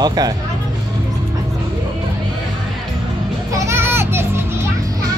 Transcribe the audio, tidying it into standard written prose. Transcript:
Okay.